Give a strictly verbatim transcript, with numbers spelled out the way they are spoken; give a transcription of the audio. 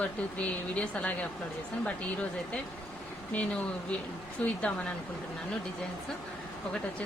Two three videos అలాగే upload చేశాను. But ఈ రోజు అయితే నేను చూయిద్దామని అనుకుంటున్నాను డిజైన్స్. ఒకటి వచ్చేసి.